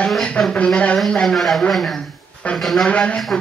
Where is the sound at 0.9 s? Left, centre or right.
Centre.